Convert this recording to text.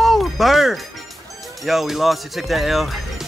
Burn. Yo, we lost. We took that L.